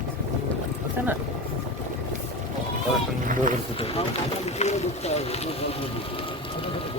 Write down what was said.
হচ্ছে না, কত সুন্দর।